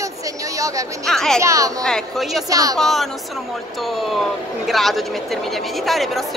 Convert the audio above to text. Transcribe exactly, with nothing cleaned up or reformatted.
Io insegno yoga, quindi ah, ci siamo. ecco, Ecco, io sono un po', non sono molto in grado di mettermi lì a meditare, però sto